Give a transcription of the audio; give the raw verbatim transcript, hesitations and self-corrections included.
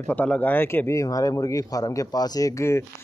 पता लगा है कि अभी हमारे मुर्गी फार्म के पास एक।